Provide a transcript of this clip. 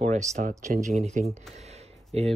Before I start changing anything.